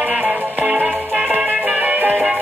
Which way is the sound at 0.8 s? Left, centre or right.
Centre.